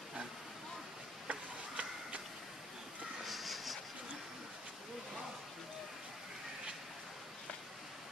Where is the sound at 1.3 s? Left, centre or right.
Right.